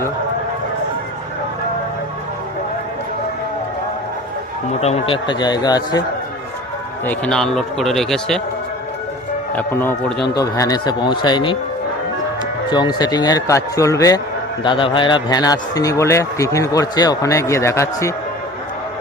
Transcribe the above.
মোটামুটি একটা জায়গা আছে, তো এখানে আনলোড করে রেখেছে। এখনও পর্যন্ত ভ্যান এসে পৌঁছায়নি। চং সেটিংয়ের কাজ চলবে। দাদা ভাইরা ভ্যান আসছেনি বলে টিফিন করছে, ওখানে গিয়ে দেখাচ্ছি।